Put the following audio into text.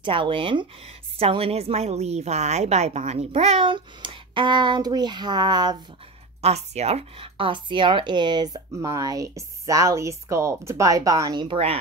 Stellan. Stellan is my Levi by Bonnie Brown. And we have Asir. Asir is my Sally sculpt by Bonnie Brown.